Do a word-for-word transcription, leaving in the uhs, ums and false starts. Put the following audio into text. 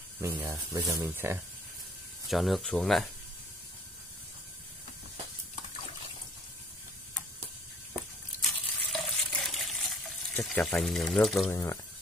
Mình à, bây giờ mình sẽ cho nước xuống đã. Chắc chả phải nhiều nước đâu anh em ạ.